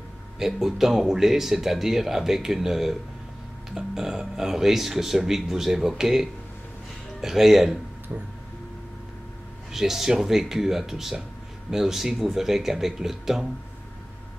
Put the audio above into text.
Mais autant rouler, c'est-à-dire avec un risque, celui que vous évoquez, réel. J'ai survécu à tout ça. Mais aussi, vous verrez qu'avec le temps,